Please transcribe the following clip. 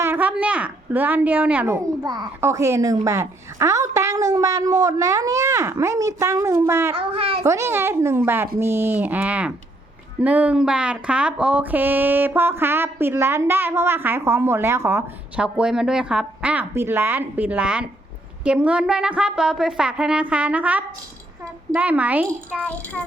าทครับเนี่ย เหลืออันเดียวเนี่ยลูก 1 บาท โอเค 1 บาท เอ้าตังค์1 บาทหมดแล้วเนี่ย ไม่มีตังค์1 บาท เอา5 ก็นี่ไง1 บาทมี1 บาทครับ โอเค พ่อครับปิดร้านได้เพราะว่าขายของหมดแล้วขอเฉาก๊วยมาด้วยครับอ้าวปิดร้าน ปิดร้าน เก็บเงินด้วยนะครับเอาไปฝากธนาคารนะครับ ครับ ได้ไหม ได้ครับ